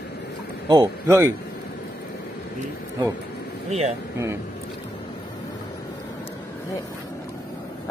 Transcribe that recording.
Oh, lho iki. Oh. Iya.